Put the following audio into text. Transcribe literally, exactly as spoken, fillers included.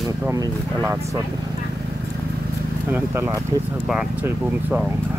ก็มีตลาดสด อันนั้นตลาดเทศบาลชัยภูมิสอง